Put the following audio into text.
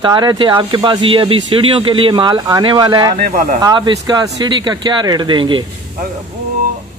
बता रहे थे आपके पास ये अभी सीढ़ियों के लिए माल आने वाला है। आने वाला है। आप इसका सीढ़ी का क्या रेट देंगे? वो।